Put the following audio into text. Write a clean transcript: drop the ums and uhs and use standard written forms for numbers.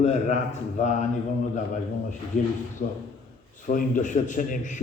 Rad WA nie wolno dawać, wolno się dzielić tylko swoim doświadczeniem.